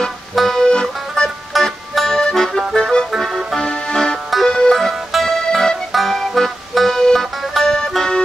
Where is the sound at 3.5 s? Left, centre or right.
Centre.